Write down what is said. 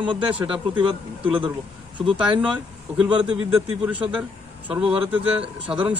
মধ্যে সেটা প্রতিবাদ তুলে ধরবো। শুধু তাই নয়, অখিল ভারতীয় বিদ্যার্থী পরিষদের সর্বভারতীয় যে সাধারণ